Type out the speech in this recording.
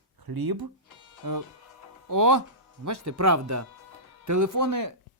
Хліб. О, бачите, правда. Телефони.